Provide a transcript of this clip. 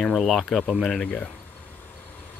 Camera lock up a minute ago.